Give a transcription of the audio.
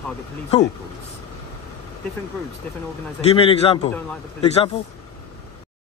Target police Who? Vehicles. Different groups, different organisations. Give me an example. People who don't like the police. Example?